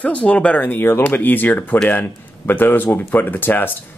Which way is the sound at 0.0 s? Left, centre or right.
Left.